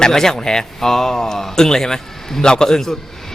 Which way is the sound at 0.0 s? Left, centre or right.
Centre.